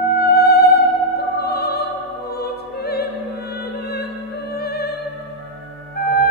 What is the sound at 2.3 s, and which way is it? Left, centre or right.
Music, left.